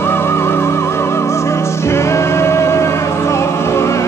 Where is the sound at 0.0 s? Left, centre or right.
Left.